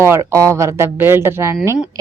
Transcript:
All over the world running.